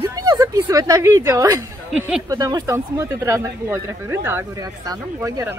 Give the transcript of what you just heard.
Меня записывать на видео, потому что он смотрит разных блогеров. Я говорю, да, говорю, Оксана блогер, она.